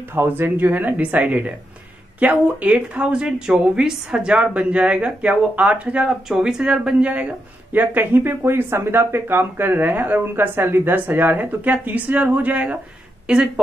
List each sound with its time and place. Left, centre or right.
0.1 s a woman's voice: right